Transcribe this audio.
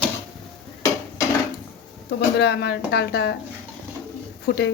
তো বন্ধুরা, আমার ডালটা ফুটে।